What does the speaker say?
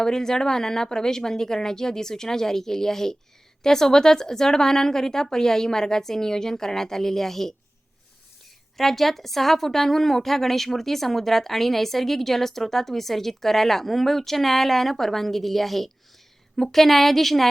वरील जड वाहनांना प्रवेश बंदी करण्याची अधिसूचना जारी केली आहे. त्यासोबतच जड वाहनांकरिता पर्यायी मार्गाचे नियोजन करण्यात आलेले आहे. राज्यात 6 फुटांहून मोठ्या गणेशमूर्ती समुद्रात आणि नैसर्गिक जलस्रोतात विसर्जित करायला मुंबई उच्च न्यायालयानं परवानगी दिली आहे. मुख्य न्यायाधीश.